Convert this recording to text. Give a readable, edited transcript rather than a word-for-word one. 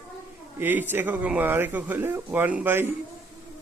H একক এবং আর একক হলে ওয়ান বাই।